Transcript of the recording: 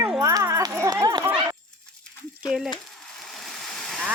Wow. Kele.